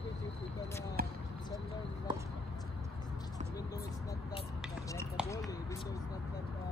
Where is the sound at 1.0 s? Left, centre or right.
Right.